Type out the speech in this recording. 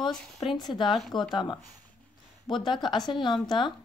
Prince Siddhartha Gautama. Buddha का असल नाम था।